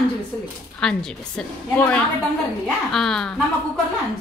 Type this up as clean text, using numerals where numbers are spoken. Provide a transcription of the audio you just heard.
5 whistle வைக்கும். 5 whistle. ஏன்னா 4 tumbler இல்லையா? நம்ம குக்கர்ல 5.